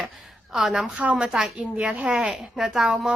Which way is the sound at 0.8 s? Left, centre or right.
Centre.